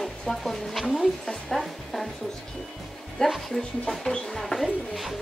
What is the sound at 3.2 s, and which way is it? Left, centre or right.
Speech, left.